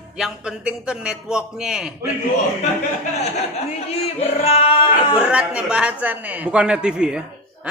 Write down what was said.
Yang penting tuh networknya. Widih, berat. Berat nih bahasannya. Bukan Net TV ya?